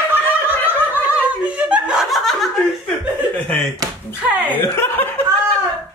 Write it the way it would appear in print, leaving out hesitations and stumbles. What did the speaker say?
Hey. Hey.